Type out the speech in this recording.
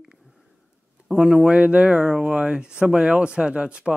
On the way there, why, somebody else had that spot.